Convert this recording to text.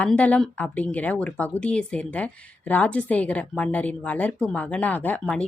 பந்தளம் அப்படிங்கிற ஒரு பகுதியை சேர்ந்த ராஜசேகர மன்னரின் வளர்ப்பு மகனாக.